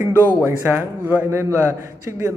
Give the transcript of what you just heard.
Kinh đô của ánh sáng. Vì vậy nên là chiếc điện.